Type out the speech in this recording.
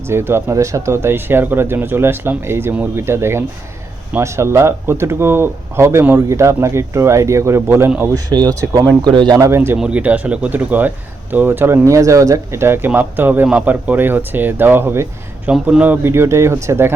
যেহেতু আপনাদের সাথেও তাই শেয়ার করার জন্য চলে আসলাম। এই যে মুরগিটা দেখেন, মাশাআল্লাহ কতটুকু হবে মুরগিটা আপনাকে একটু আইডিয়া করে বলেন, অবশ্যই হচ্ছে কমেন্ট করে জানাবেন যে মুরগিটা আসলে কতটুকু হয়। তো চলো নিয়ে যাওয়া যাক, এটাকে মাপতে হবে, মাপার পরেই হচ্ছে দেওয়া হবে। সম্পূর্ণ ভিডিওটাই হচ্ছে দেখা।